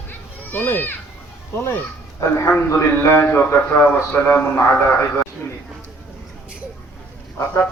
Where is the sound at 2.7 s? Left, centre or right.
Left.